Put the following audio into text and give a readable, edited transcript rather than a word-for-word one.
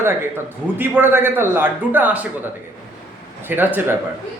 থাকে, তা ধুতি পরে থাকে, তার লাড্ডুটা আসে কোথা থেকে, সেটা হচ্ছে ব্যাপার।